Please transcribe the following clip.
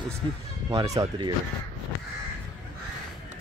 उसकी, हमारे साथ रहिएगा।